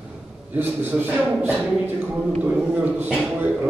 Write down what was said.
Если совсем устремить их к нулю, то они между собой.